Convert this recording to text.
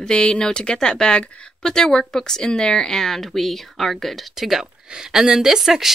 They know to get that bag, put their workbooks in there, and we are good to go. And then this section